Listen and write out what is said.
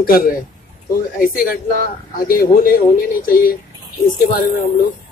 कर रहे हैं। तो ऐसी घटना आगे होने नहीं चाहिए, इसके बारे में हम लोग।